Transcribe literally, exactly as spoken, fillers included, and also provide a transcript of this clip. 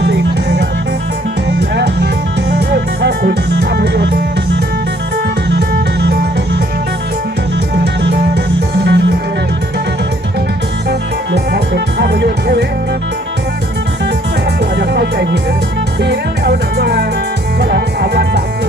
สิกนะครับ และ ลูกพ่อขุนภาพยนตร์ ลูกพ่อขุนภาพยนตร์ใช่ไหม ไม่กลัวจะเข้าใจผิดนะปีนั้นไม่เอาหนังมาฉลองสามวันสามคืน.